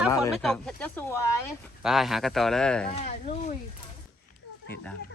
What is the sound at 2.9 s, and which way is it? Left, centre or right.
Speech, centre.